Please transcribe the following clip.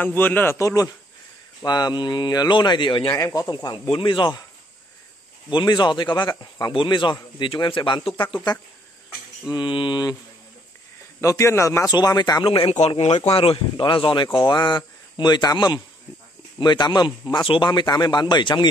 Đang vươn rất là tốt luôn. Và lô này thì ở nhà em có tầm khoảng 40 giò. 40 giò thôi các bác ạ, khoảng 40 giò thì chúng em sẽ bán túc tắc túc tắc. Đầu tiên là mã số 38, lúc này em còn nói qua rồi, đó là giò này có 18 mầm. 18 mầm, mã số 38 em bán 700.000.